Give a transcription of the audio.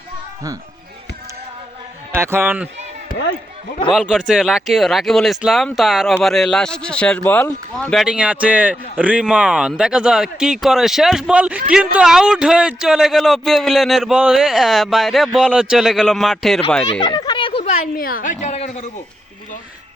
এখন বল করছে রাকিবুল ইসলাম, তার ওভারে লাস্ট শেষ বল। ব্যাটিং আছে রিমন, দেখা যাক কি করে। শেষ বল কিন্তু আউট হয়ে চলে গেল পেভিলিয়নের বলে বাইরে, বলও চলে গেল মাঠের বাইরে।